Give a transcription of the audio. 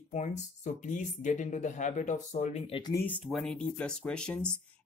Points. So please get into the habit of solving at least 180 plus questions.